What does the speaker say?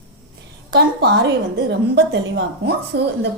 கண் பார்வை வந்து ரொம்ப தெளிவாக்கும். ஸோ இந்த